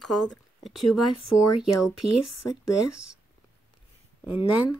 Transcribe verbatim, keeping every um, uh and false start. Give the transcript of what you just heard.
Called a two by four yellow piece like this. And then